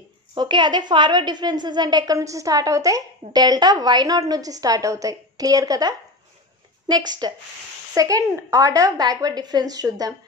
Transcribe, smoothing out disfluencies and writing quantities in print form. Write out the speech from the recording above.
Okay, అదే forward differences అంటే ఎక్కడి నుంచి స్టార్ట్ అవుతాయి? Delta why not నుంచి స్టార్ట్ అవుతాయి. క్లియర్ కదా? Next second order backward difference చూద్దాం.